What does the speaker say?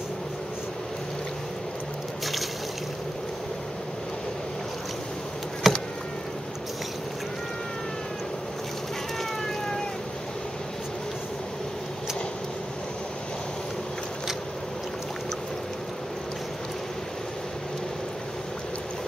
(no speech)